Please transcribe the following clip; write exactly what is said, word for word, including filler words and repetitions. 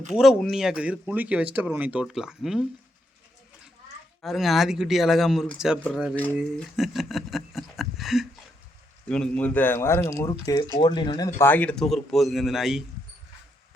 பூரா உண்ணியாக்குது. இரு, குளிக்க வச்சுட்டு அப்புறம் உன்னை தோட்டலாம். ம் பாருங்க, ஆதிக்குட்டி அழகா முறுக்கு சாப்பிட்றாரு. இவனுக்கு முத பாருங்க, முறுக்கு போடலினோடனே அந்த பாக்கெட்டை தூக்குறதுக்கு போகுதுங்க இந்த நாய்.